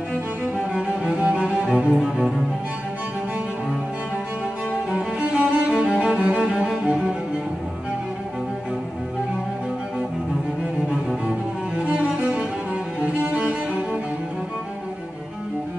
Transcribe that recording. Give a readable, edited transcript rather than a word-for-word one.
(no speech)